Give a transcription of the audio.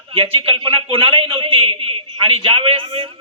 याची कल्पना कोणालाही नव्हती. आणि ज्यावेळेस